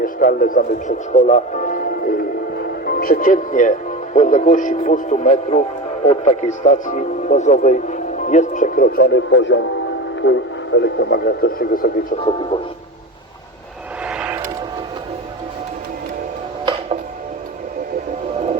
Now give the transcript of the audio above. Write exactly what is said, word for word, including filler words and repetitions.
Mieszkalne, znamy przedszkola. Przeciętnie w odległości dwustu metrów od takiej stacji bazowej jest przekroczony poziom pól elektromagnetycznych wysokiej częstotliwości.